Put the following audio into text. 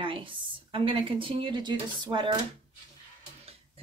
Nice. I'm going to continue to do the sweater.